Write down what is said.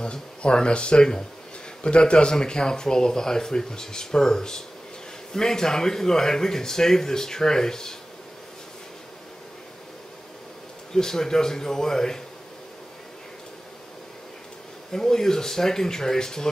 RMS signal. But that doesn't account for all of the high frequency spurs. In the meantime, we can go ahead, we can save this trace just so it doesn't go away. And we'll use a second trace to look